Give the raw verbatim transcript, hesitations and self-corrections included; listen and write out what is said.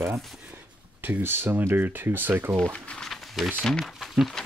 That two cylinder, two cycle racing.